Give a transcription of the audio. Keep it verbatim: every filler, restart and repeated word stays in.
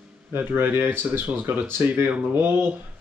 Bed radiator, this one's got a T V on the wall.